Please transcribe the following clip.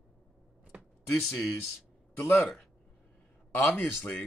This is the letter. Obviously,